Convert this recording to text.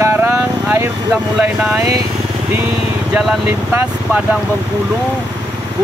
Sekarang air sudah mulai naik di jalan lintas Padang Bengkulu.